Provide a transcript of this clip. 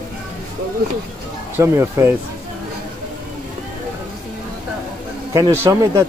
Show me your face. Can you show me that?